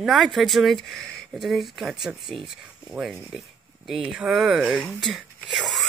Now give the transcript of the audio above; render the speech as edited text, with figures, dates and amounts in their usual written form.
Night, Pencilmate. They cut some seeds when they heard.